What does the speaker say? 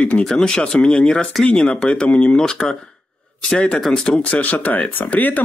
Ну, сейчас у меня не расклинено, поэтому немножко вся эта конструкция шатается. При этом